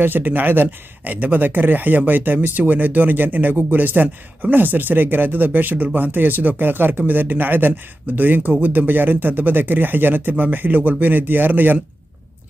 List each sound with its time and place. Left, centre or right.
0.0 s speech: right